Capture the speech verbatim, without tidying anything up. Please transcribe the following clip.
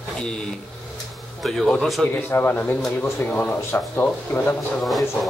Η... Το γεγονός Όχι, κύριε ότι... Σάβα, να μείνουμε λίγο στο γεγονός σε αυτό και μετά θα σας ρωτήσω.